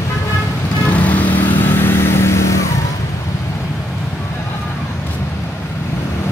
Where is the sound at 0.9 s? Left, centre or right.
Left.